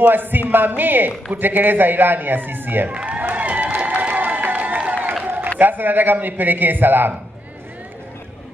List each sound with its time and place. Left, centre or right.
0.0 s a man's voice: right
2.9 s a sound: right
5.6 s a man's voice: right